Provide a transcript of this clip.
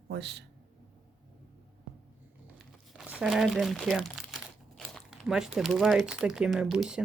Ось. Серединки. Бачите, бувають з такими бусинками.